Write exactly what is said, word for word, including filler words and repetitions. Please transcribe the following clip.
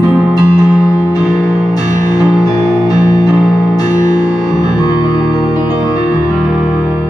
(no speech)